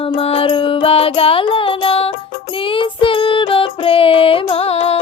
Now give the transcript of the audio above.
మరువగలనా నీ సిల్వ ప్రేమ.